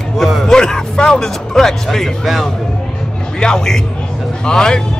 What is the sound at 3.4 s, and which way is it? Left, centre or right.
A man's voice, centre.